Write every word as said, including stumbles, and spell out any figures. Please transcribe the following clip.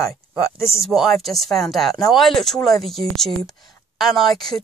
But this is what I've just found out. Now, I looked all over YouTube and I could